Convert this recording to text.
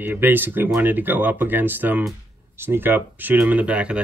You basically wanted to go up against them, sneak up, shoot them in the back of the